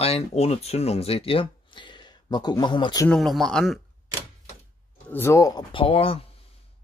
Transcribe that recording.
Ein ohne Zündung, seht ihr? Mal gucken, machen wir mal Zündung nochmal an. So, Power.